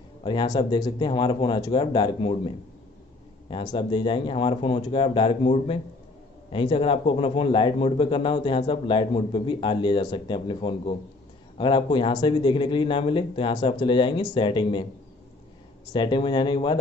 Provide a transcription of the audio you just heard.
और यहाँ से आप देख सकते हैं हमारा फ़ोन आ चुका है अब डार्क मोड में। यहाँ से आप देख जाएंगे हमारा फ़ोन हो चुका है अब डार्क मोड में। यहीं से अगर आपको अपना phone light mode पे करना हो तो यहाँ से आप लाइट मोड पे भी आ ले जा सकते हैं अपने फ़ोन को। अगर आपको यहाँ से भी देखने के लिए ना मिले तो यहाँ से आप चले जाएंगे सेटिंग में। सेटिंग में जाने के बाद।